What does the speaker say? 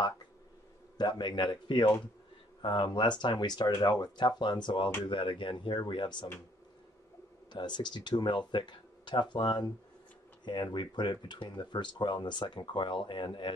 That magnetic field. Last time we started out with Teflon, so I'll do that again here. We have some 62 mil thick Teflon, and we put it between the first coil and the second coil, and as